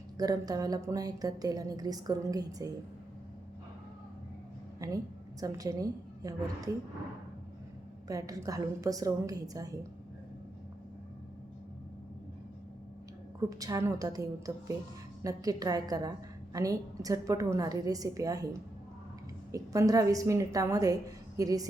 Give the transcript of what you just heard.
गरम तव्याला पुन्हा एकदा तेलाने ग्रीस करून घ्यायचं आहे आणि चमच्याने यावरती बॅटर घालून पसरवून घ्यायचं आहे. खूप छान होतात हे उत्तप्पे, नक्की ट्राय करा आणि झटपट होणारी रेसिपी आहे. एक 15-20 मिनिटामध्ये ही रेसिपी.